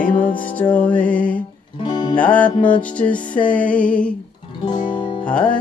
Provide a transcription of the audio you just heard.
Same old story, not much to say. I